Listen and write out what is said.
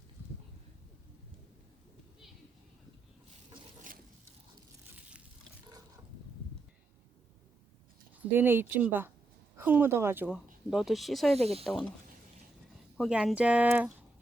너네 입 좀 봐. 흙 묻어가지고. 너도 씻어야 되겠다 오늘. 거기 앉아.